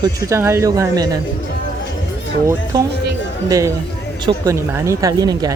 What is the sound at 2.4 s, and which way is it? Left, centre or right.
Speech, centre.